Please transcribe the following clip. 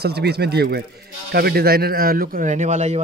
भी इसमें दिए हुए हैं। काफ़ी डिज़ाइनर लुक रहने वाला ये।